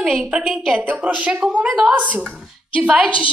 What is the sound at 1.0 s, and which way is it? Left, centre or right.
A woman's voice, centre.